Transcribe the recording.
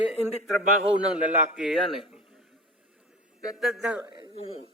Hindi trabaho ng lalaki yan eh.